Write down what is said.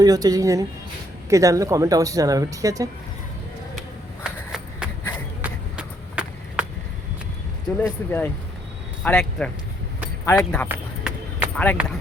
হচ্ছে কি জানি, কে জানলে কমেন্ট অবশ্যই জানাবে, ঠিক আছে? চলে এসেছি প্রায়, আর একটা, আর এক ধাপ, আর এক ধাপ।